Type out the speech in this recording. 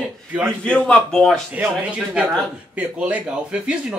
E vira uma bosta. Realmente ele pecou legal. Eu fiz de noite.